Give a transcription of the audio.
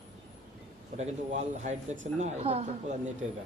ওটা কিন্তু ওয়াল হাইট দেখছেন না, এটা তো পুরো নেটের।